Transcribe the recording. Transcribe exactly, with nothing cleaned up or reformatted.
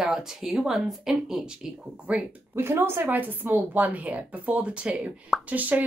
There are two ones in each equal group. We can also write a small one here before the two to show